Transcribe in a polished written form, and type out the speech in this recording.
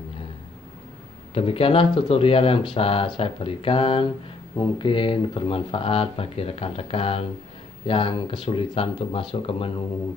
Demikianlah tutorial yang bisa saya berikan, mungkin bermanfaat bagi rekan-rekan yang kesulitan untuk masuk ke menu.